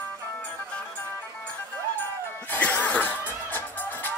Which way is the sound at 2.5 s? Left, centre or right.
Left.